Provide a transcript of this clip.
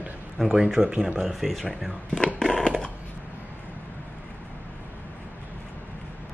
I'm going through a peanut butter phase right now.